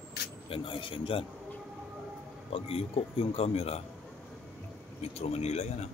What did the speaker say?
Yan, ayos yan dyan. Pag iyuko ko yung camera, Metro Manila yan ah.